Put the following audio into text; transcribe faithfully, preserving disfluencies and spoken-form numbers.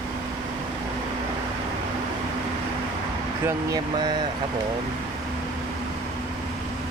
เครื่องเงียบมากครับผม